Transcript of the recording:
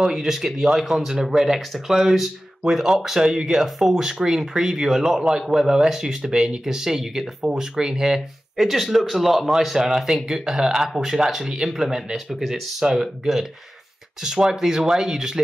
You just get the icons and a red X to close. With Auxo, you get a full screen preview, a lot like WebOS used to be, and you can see you get the full screen here. It just looks a lot nicer, and I think Apple should actually implement this because it's so good. To swipe these away, you just